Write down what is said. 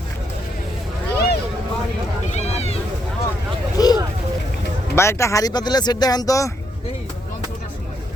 ভাই একটা হাড়ি পাতিলে সেট দেখান তো।